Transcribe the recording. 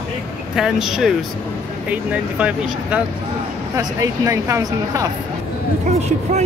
10 shoes, 8.95 each. That's 8, 9 pounds and a half. What kind of shoe price?